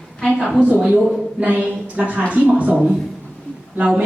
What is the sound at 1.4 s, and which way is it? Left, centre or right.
A woman's voice, right.